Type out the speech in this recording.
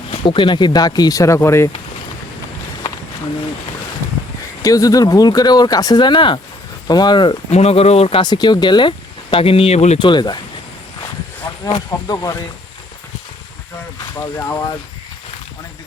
ওকে নাকি ডাকে, ইশারা করে। মানে কেউ যদি ভুল করে ওর কাছে যায় না, তোমার মনে করো ওর কাছে কেউ গেলে তাকে নিয়ে বলে চলে যায়। অনেক সময় শব্দ করে, অনেক সময় বাজে আওয়াজ অনেক।